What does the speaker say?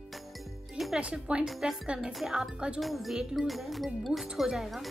ये pressure point press करने से आपका जो वेट लूज है वो बूस्ट हो जाएगा।